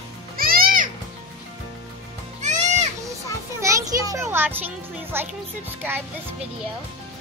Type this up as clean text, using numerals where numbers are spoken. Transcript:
Thank you for watching. Please like and subscribe this video.